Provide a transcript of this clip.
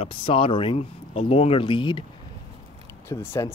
Up soldering a longer lead to the sensor.